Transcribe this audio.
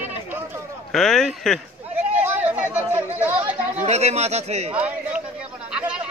এই। দুটাতে মাছ আছে।